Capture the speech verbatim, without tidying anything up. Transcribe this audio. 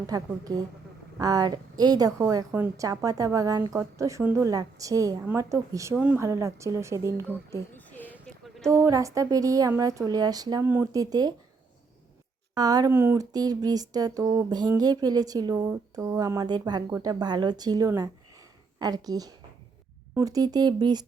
ঠাকুরকে। আর এই দেখো এখন চা পাতা বাগান কত সুন্দর লাগছে, আমার তো ভীষণ ভালো লাগছিল সেদিন ঘুরতে। তো রাস্তা পেরিয়ে আমরা চলে আসলাম মূর্তিতে। আর মূর্তির ব্রিজটা তো ভেঙে ফেলেছিল, তো আমাদের ভাগ্যটা ভালো ছিল না আর কি। মূর্তিতে ব্রিজ।